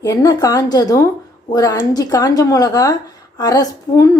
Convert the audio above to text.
எண்ணெய் காஞ்சதும் ஒரு 5 காஞ்ச மிளகா, அரை ஸ்பூன்.